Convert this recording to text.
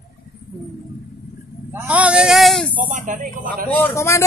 Oke guys. Komandane, komandane. Komando.